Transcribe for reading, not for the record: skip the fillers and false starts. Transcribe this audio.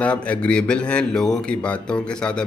आप एग्रीएबल हैं, लोगों की बातों के साथ।